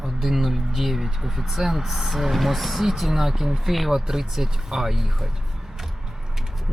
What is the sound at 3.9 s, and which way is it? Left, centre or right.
Speech, centre.